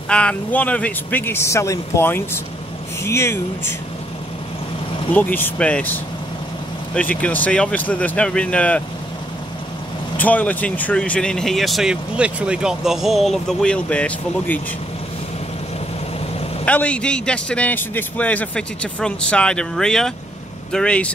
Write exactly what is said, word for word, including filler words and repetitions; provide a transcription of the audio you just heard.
And one of its biggest selling points, huge luggage space. As you can see, obviously there's never been a toilet intrusion in here, so you've literally got the whole of the wheelbase for luggage. L E D destination displays are fitted to front, side and rear. There is